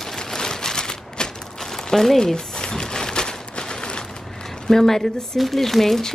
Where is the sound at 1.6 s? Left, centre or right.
Centre.